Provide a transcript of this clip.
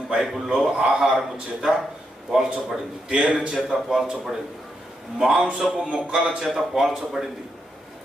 బైబిల్లో ఆహారము చేత పోల్చబడింది, తేనె చేత పోల్చబడింది, మాంసపు ముక్కల చేత పోల్చబడింది.